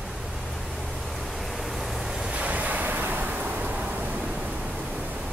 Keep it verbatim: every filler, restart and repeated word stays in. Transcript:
(no speech)